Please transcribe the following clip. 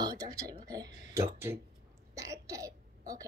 Oh, dark type, okay. Dark type. Dark type. Okay.